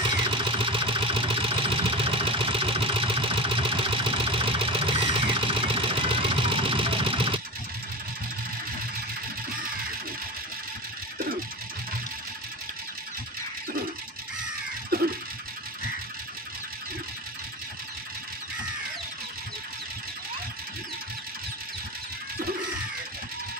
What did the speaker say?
(no speech)